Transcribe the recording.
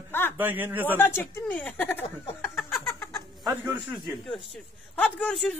Ha, Ben kendim yazarım. Oradan çektin mi? Hadi görüşürüz diyelim. Görüşürüz. Hadi görüşürüz.